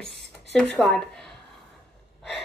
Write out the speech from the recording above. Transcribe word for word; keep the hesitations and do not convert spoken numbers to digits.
Subscribe.